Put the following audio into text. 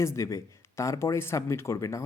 দেবে, তারপরেই সাবমিট করবে, না।